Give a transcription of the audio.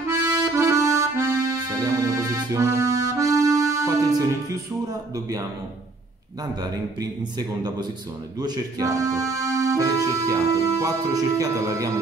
Saliamo nella posizione. Qua attenzione, in chiusura dobbiamo andare in seconda posizione, 2 cerchiato, 3 cerchiato, il 4 cerchiato allarghiamo.